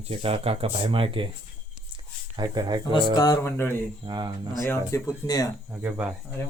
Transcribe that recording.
आमचे काका भाई माळके, हाय कर, हाय कर. नमस्कार मंडळी. हा. नमस्कार. हे आमचे पुतण्या. Okay, bye. अरे.